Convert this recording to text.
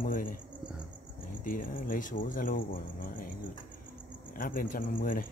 Này. Đấy, tí nữa lấy số Zalo của nó để gửi áp lên 150 này.